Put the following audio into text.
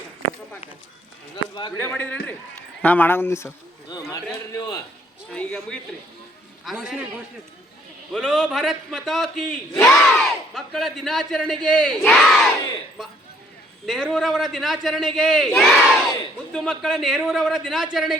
Video ಮಾಡಿದ್ರೇನ್ರಿ? ಹಾಂ, ಮಾಡಾಕುಂತೀನಿ sir. ಈಗ ಮುಗೀತ್ರಿ. ಬೋಲೋ ಭಾರತ್ ಮಾತಾ ಕಿ. ಮಕ್ಕಳ ದಿನಾಚರಣೆಗೆ, ನೆಹರೂರವರ ದಿನಾಚರಣೆಗೆ, ಮುದ್ದು ಮಕ್ಕಳ ನೆಹರೂರವರ ದಿನಾಚರಣೆಗೆ.